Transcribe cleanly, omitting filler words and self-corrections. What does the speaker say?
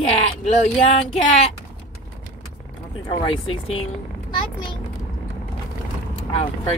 Cat, little young cat. I think I was like 16. Like me. I was pregnant.